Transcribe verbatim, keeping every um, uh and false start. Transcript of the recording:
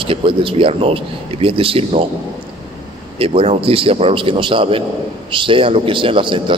Que puede desviarnos, es bien decir no. Es buena noticia para los que no saben, sea lo que sean las tentaciones.